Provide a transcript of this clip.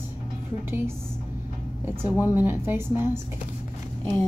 Fructis. It's a 1-minute face mask, and